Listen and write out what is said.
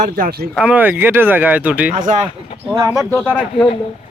আমরা গেটে জায়গায় দুটি। আচ্ছা, ও আমার দোতারা কি হলো?